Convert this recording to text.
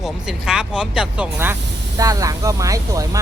ผมสินค้าพร้อมจัดส่งนะ ด้านหลังก็ไม้สวยมาก